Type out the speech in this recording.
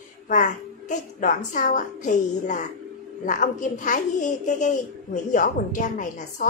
Và cái đoạn sau á, thì là ông Kim Thái với cái Nguyễn Võ Quỳnh Trang này là xóa.